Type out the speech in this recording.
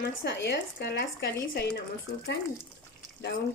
Masak ya. Sekali-sekali saya nak masukkan daun.